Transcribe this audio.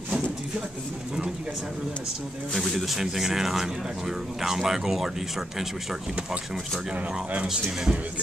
Do you feel like the movement you guys had earlier is still there? I think we did the same thing in Anaheim when we were down by a goal. Our D start pinching, we start keeping pucks in, we start getting more offense. I haven't seen any of it.